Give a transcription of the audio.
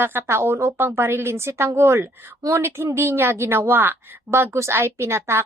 Pagkakataon upang barilin si Tanggol, ngunit hindi niya ginawa. Bagkus ay pinatak.